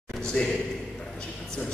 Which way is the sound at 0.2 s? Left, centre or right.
Centre.